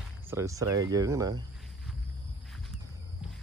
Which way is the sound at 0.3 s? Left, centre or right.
Centre.